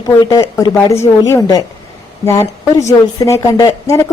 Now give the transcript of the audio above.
പോയിട്ട് ഒരുപാട് ജോലിയുണ്ട്. ഞാൻ ഒരു ജ്യോത്സ്യനെ കണ്ട് നിനക്ക്.